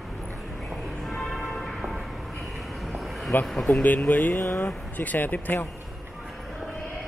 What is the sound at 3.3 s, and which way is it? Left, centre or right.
Speech, left.